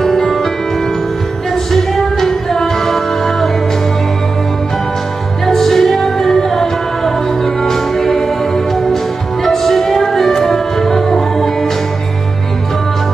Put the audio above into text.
De aceea te caut, de aceea te laud, Doamne, de aceea te caut din toată.